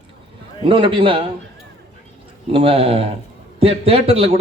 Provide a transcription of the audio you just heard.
இன்னொன்று எப்படின்னா, நம்ம தேட்டரில் கூட.